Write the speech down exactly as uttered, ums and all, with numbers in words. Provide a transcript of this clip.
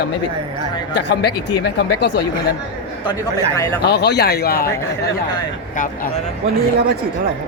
จำไม่ผิด จะ comeback อีกทีไหม comeback ก็สวยอยู่เหมือนกัน ตอนนี้เขาไปไกลแล้ว อ๋อเขาใหญ่กว่า ไปไกล เขาใหญ่ครับอ่ะ วันนี้รับอาชีพเท่าไหร่ครับ?